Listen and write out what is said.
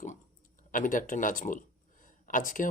আমি ডাক্তার নাজমুল। আজকে।